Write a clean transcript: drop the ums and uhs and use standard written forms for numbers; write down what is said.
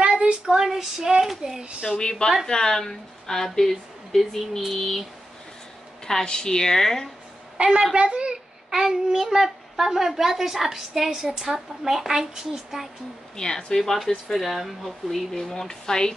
Brother's gonna share this. So we bought them a Bizime cashier. And my brother and me and my brother's upstairs with Papa, my auntie's daddy. Yeah, so we bought this for them. Hopefully they won't fight.